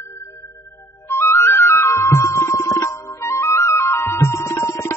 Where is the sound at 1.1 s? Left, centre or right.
Left.